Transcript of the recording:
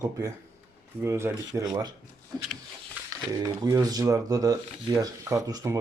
Copy gibi özellikleri var. Bu yazıcılarda da diğer kartuş.